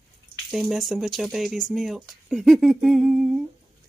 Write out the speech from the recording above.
They messing with your baby's milk.